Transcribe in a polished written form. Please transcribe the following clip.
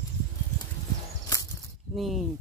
นี่